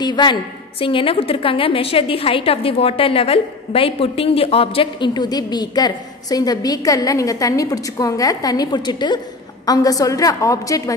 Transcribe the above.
1. So இங்கே என்ன கொடுத்துருக்காங்க? Measure the height of the water level by putting the object into the beaker. So இந்த பீக்கரில் நீங்கள் தண்ணி பிடிச்சிக்கோங்க. தண்ணி பிடிச்சிட்டு அவங்க சொல்கிற ஆப்ஜெக்ட்.